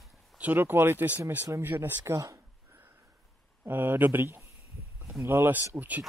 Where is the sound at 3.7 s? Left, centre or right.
Right.